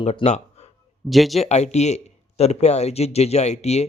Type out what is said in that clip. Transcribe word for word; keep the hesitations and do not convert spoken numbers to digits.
संघटना जे जे I T A तर्फे आयोजित जे जे I T A.